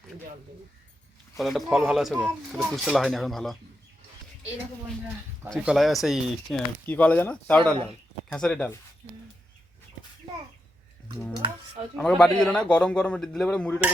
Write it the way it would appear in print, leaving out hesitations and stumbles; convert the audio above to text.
কলাটা ফল ভালো আছে গো, কিন্তু পুষ্টলা হয়নি এখন ভালো। এই দেখো বন্ধুরা। কি কলা সেই কি কলা জানো? তাও ডাল, খেসারি ডাল। আমাকে বাটি দিল না, গরম গরম দিলে পরে মুড়িটা।